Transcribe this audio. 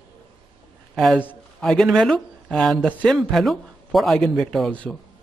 as eigenvalue and the same value for eigenvector also.